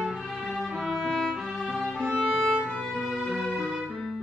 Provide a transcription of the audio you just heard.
(no speech)